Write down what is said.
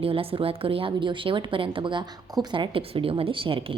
व्हिडिओला सुरुवात करूया. व्हिडिओ शेवटपर्यंत बघा, खूप साऱ्या टिप्स व्हिडिओमध्ये शेअर केले.